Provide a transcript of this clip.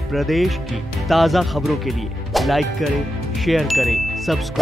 प्रदेश की ताज़ा खबरों के लिए लाइक करें, शेयर करें, सब्सक्राइब।